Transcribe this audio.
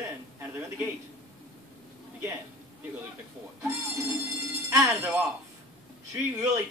In, and they're in the gate. Begin the early pick four. And they're off. She really